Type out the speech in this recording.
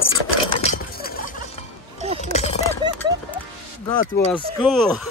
That was cool.